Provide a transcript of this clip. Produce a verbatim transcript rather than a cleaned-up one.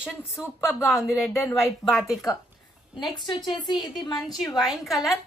Super గా ఉంది red and white batik. Next వచ్చేసి ఇది మంచి వైన్ కలర్.